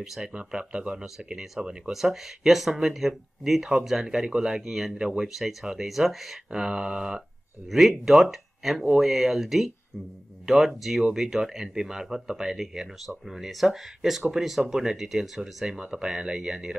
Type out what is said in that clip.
वेबसाइटमा प्राप्त गर्न सकिनेछ भनेको छ। यस सम्बन्धी थप जानकारीको लागि यहाँनिर वेबसाइट छँदैछ read.moald.gov.np मार्फत तपाईले हेर्न सक्नुहुनेछ। यसको पनि सम्पूर्ण डिटेल्सहरू चाहिँ म तपाईलाई यहाँनिर।